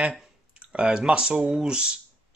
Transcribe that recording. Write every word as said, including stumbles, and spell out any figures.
Uh, there's mussels.